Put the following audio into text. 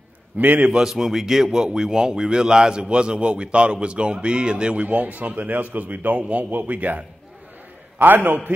Many of us, when we get what we want, we realize it wasn't what we thought it was going to be, and then we want something else because we don't want what we got. I know people.